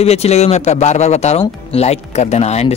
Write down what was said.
भी अच्छी लगी मैं बार बार बता रहा हूँ, लाइक कर देना एंड।